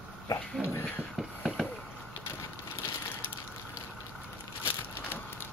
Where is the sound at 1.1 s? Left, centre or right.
Centre.